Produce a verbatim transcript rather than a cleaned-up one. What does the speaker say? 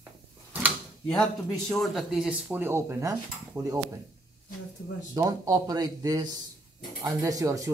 You have to be sure that this is fully open, huh? Fully open. I have to rush. Don't operate this unless you are sure.